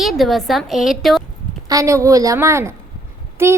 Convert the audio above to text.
ഈ ദിവസം ഏറ്റവും അനുകൂലമാണ്.